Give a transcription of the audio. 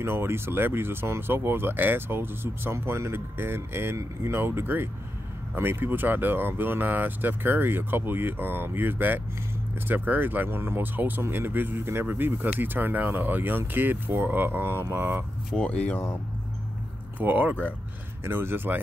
You know, or these celebrities or so on and so forth are assholes to some point in you know, degree. I mean, people tried to villainize Steph Curry a couple years back, and Steph Curry is like one of the most wholesome individuals you can ever be because he turned down a young kid for an autograph, and it was just like,